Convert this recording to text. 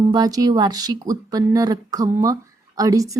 कुटुंबाची वार्षिक उत्पन्न रक्कम 2.5.